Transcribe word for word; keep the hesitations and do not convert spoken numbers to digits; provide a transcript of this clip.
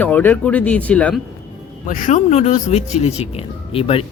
Order করে দিয়েছিলাম mushroom noodles with chilli chicken. এবার।